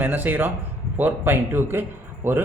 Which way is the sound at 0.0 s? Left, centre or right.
Right.